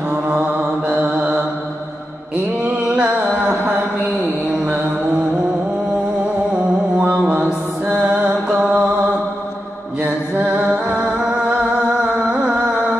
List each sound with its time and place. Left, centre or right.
0.4 s mantra: right
2.8 s music: centre
6.5 s music: centre
10.4 s music: centre